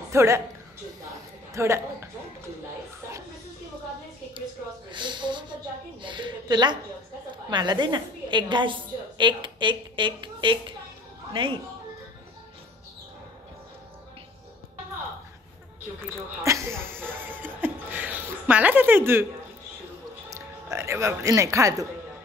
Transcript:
थोडं थोडं तुला मला दे ना एक घास, एक एक एक एक. नाही, मला देते तू. अरे बापरे, नाही खा तू.